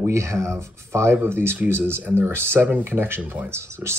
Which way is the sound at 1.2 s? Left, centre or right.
Right.